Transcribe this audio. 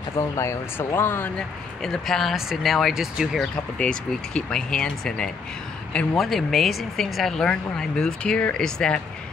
I've owned my own salon in the past, and now I just do hair a couple days a week to keep my hands in it. And one of the amazing things I learned when I moved here is that